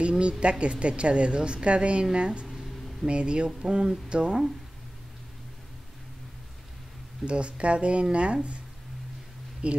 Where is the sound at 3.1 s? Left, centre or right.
Right.